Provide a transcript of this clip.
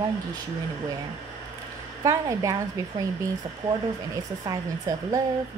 Won't get you anywhere. Find a balance between being supportive and exercising tough love.